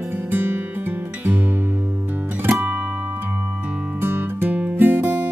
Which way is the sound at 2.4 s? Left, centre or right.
Right.